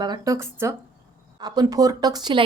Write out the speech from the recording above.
बघा टक्सचं आपण 4 टक्स शिलाई.